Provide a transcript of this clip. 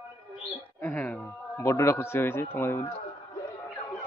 হ্যাঁ, বড্ডটা খুশি হয়েছে তোমাদের।